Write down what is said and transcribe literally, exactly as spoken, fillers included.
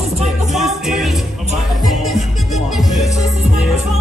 This is microphone one. This is microphone.